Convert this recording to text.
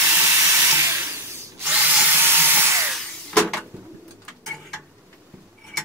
(no speech)